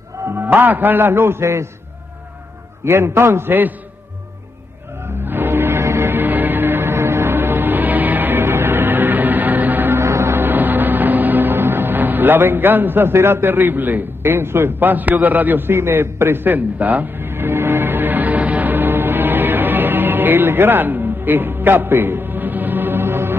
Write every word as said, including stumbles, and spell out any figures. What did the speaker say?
Bajan las luces y entonces... La venganza será terrible. En su espacio de Radiocine presenta El Gran Escape.